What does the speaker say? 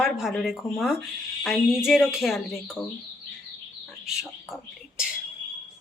ভালো রেখো মা, আর নিজেরও খেয়াল রেখো। আর সব কমপ্লিট।